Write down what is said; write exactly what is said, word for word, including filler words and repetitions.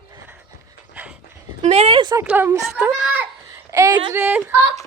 Nereye saklanmıştın? Ecrin.